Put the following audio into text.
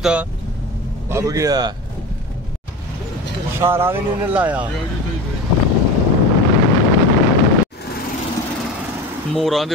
لبھ گیا۔ اشارہ وی نہیں لایا۔ موراں دے۔